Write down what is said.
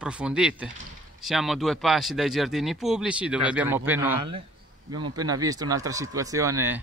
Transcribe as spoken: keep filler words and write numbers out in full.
Approfondite. Siamo a due passi dai giardini pubblici, dove abbiamo appena, abbiamo appena visto un'altra situazione.